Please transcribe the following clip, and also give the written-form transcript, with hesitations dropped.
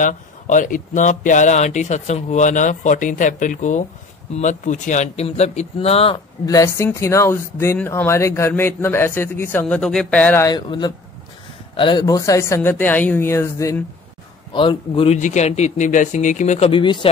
और इतना प्यारा आंटी सत्संग हुआ ना 14 अप्रैल को, मत पूछिए आंटी, मतलब इतना ब्लेसिंग थी ना उस दिन हमारे घर में, इतना ऐसे थे कि संगतों के पैर आए, मतलब अलग बहुत सारी संगतें आई हुई हैं उस दिन। और गुरुजी की आंटी इतनी ब्लेसिंग है कि मैं कभी भी।